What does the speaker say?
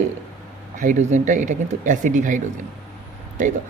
হাইড্রোজেনটা, এটা কিন্তু acidic hydrogen, তাই তো?